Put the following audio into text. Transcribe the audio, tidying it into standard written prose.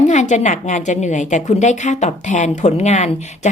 งานจะหนักงานจะเหนื่อย แต่คุณได้ค่าตอบแทนผลงานจะ